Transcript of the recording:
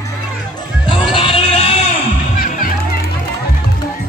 Tepuk tangan dulu dong.